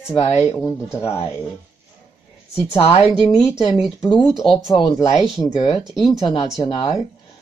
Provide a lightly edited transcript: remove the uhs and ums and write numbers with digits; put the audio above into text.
2 und 3. Sie zahlen die Miete mit Blut, Opfer und Leichengeld international.